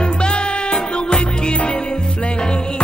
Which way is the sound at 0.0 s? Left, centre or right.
Left.